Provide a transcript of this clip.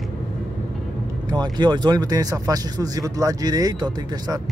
Então aqui, ó, os ônibus têm essa faixa exclusiva do lado direito, ó, tem que prestar